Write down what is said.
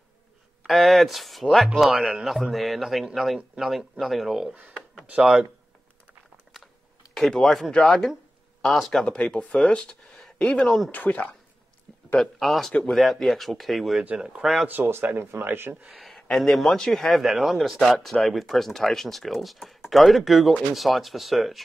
It's flatlining, nothing there, nothing, nothing, nothing, nothing at all. So keep away from jargon, ask other people first, even on Twitter, but ask it without the actual keywords in it. Crowdsource that information. And then once you have that, and I'm going to start today with presentation skills, go to Google Insights for Search.